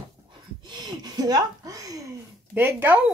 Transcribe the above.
Yeah, they go.